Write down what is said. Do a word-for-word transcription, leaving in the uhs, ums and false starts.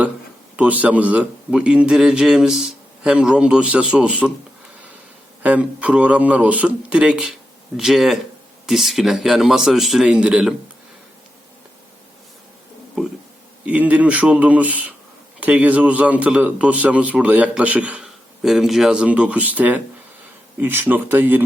Dosyamızı, bu indireceğimiz hem ROM dosyası olsun hem programlar olsun, direkt C diskine, yani masa üstüne indirelim. Bu indirmiş olduğumuz T G Z uzantılı dosyamız burada. Yaklaşık benim cihazım dokuz T üç nokta yirmi.